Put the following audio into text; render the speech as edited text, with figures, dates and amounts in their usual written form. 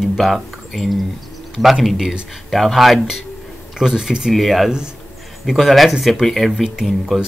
Back in the days that I've had close to 50 layers, because I like to separate everything, because